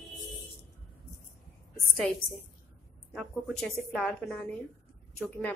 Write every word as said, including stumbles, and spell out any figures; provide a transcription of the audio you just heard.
इस टाइप से आपको कुछ ऐसे फ्लावर बनाने हैं जो कि मैं।